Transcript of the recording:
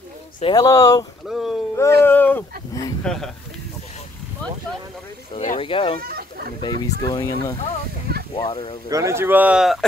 Say hello. Hello. Hello. So there we go. And the baby's going in the water over there. Konnichiwa.